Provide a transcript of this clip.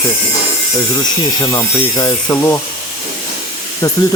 Зручніше нам приїжджає в село. На селі.